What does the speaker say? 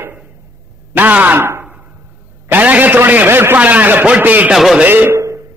நான் கழகத்தினுடைய வேட்பாளராக போட்டியிட்ட போது.